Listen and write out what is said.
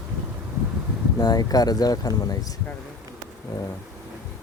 नाही, कारजळ खान म्हणायचं. हां.